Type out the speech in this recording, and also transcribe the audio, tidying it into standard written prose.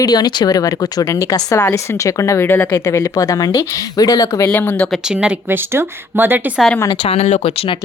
వీడియోని చివరి వరకు చూడండి. అస్సలు ఆలస్యం చేయకుండా వీడియోలోకి అయితే వెళ్ళిపోదామండి. వీడియోలోకి వెళ్ళే ముందు ఒక చిన్న రిక్వెస్ట్, మొదటిసారి మన ఛానల్లోకి వచ్చినట్లు.